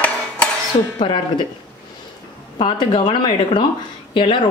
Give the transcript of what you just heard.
சூப்பராக இருக்குது. பார்த்து கவனமாக எடுக்கணும். இலை.